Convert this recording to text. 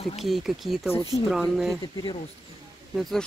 Такие какие-то вот странные. Какие-то переростки. Ну, это.